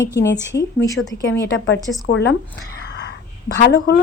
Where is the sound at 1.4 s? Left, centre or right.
Left.